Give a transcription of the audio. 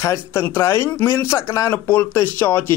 ខេត្តស្ទឹងត្រែងមានសក្តានុពលទេសចរជា